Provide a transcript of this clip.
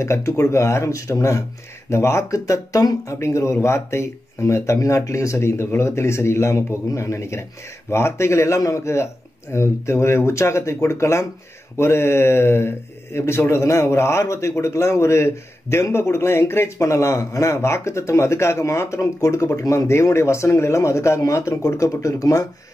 கற்றுக் கொடுக்க ஆரம்பிச்சிட்டோம்னா இந்த வாக்குத்தத்தம் அப்படிங்கிற ஒரு வார்த்தை நம்ம தமிழ்நாட்டிலையும் சரி இந்த உலகத்திலையும் சரி இல்லாமல் போகும்னு நான் நினைக்கிறேன். வார்த்தைகள் எல்லாம் நமக்கு ஒரு உற்சாகத்தை கொடுக்கலாம், ஒரு எப்படி சொல்றதுன்னா ஒரு ஆர்வத்தை கொடுக்கலாம், ஒரு தெம்பை கொடுக்கலாம், என்கரேஜ் பண்ணலாம். ஆனால் வாக்குத்தத்தம் அதுக்காக மாத்திரம் கொடுக்கப்பட்டிருக்குமா? தேவனுடைய வசனங்கள் எல்லாம் அதுக்காக மாத்திரம் கொடுக்கப்பட்டு இருக்குமா?